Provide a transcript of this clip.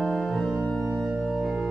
(no speech)